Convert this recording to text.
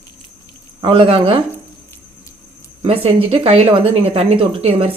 அவ்வளோதாங்க. இது மாதிரி செஞ்சுட்டு கையில் வந்து நீங்கள் தண்ணி தொட்டுட்டு இது மாதிரி.